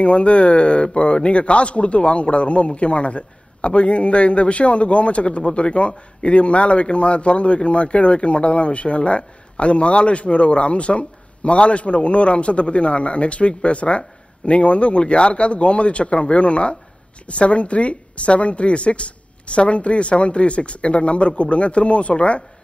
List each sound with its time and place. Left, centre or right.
0.0 s a man's voice: left